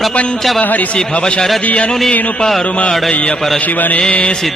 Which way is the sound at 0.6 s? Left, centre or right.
Left.